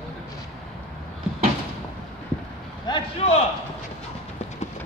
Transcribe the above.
That's yours.